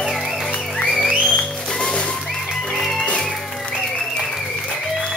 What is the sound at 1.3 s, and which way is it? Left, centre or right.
Music, left.